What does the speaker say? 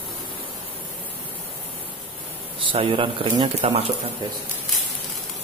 Sayuran keringnya kita masukkan guys.